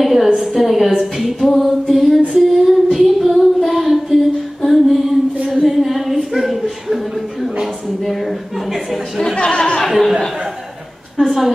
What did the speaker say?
It goes, people dancing, people laughing, I'm in the ice cream. I'm like, you kind of lost me there in that section. And I was talking.